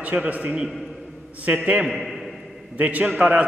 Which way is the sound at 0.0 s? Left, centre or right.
Right.